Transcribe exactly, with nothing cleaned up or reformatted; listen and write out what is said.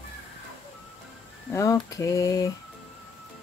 Okay.